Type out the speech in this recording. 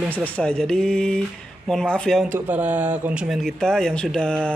Belum selesai. Jadi mohon maaf ya untuk para konsumen kita yang sudah